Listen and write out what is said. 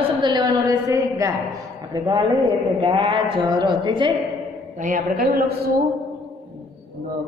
શબ્દ લેવાનો રહેશે ગા. આપણે ગા લઈએ એટલે ગા જર થઈ જાય. તો અહીંયા આપણે કયું લખશું?